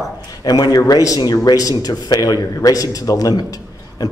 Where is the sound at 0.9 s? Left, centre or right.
Left.